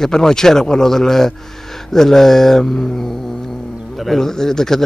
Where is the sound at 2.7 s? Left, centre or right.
Left.